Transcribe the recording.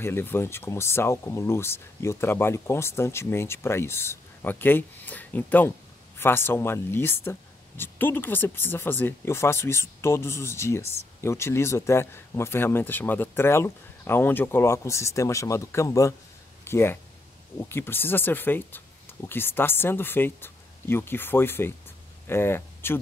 Relevante, como sal, como luz, e eu trabalho constantemente para isso, ok? Então, faça uma lista de tudo que você precisa fazer. Eu faço isso todos os dias. Eu utilizo até uma ferramenta chamada Trello, aonde eu coloco um sistema chamado Kanban, que é o que precisa ser feito, o que está sendo feito e o que foi feito. É to